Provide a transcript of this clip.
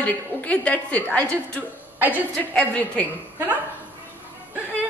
It. Okay, that's it. I just did everything, है ना?